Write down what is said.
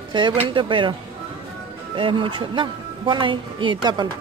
Se ve bonito, pero es mucho. No, pon ahí y tápalo.